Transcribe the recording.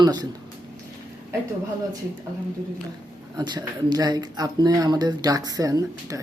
আছেন? এই তো ভালো আছি, আলহামদুলিল্লাহ। আচ্ছা, যাই হোক, আপনি আমাদের ডাকছেন, এটা।